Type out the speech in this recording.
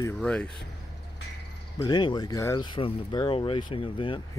Race. But anyway, guys, from the barrel racing event